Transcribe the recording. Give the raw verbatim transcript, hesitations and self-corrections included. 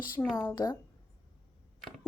İşim oldu.